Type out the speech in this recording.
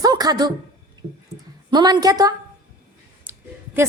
શું ખાધું? મમાને કહેતો તે.